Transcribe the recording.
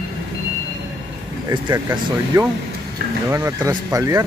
Este acá soy yo. Me van a traspaliar.